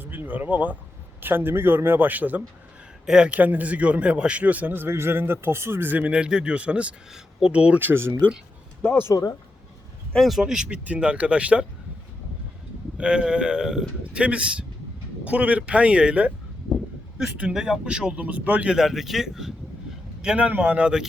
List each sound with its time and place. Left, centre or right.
0.0 s a sound: right
1.2 s a man's voice: right
7.1 s speech: centre
7.5 s a man's voice: centre
9.1 s speech: left
10.1 s a man's voice: centre
13.0 s a man's voice: centre
16.6 s a sound: centre
17.5 s a man's voice: centre
20.2 s a man's voice: centre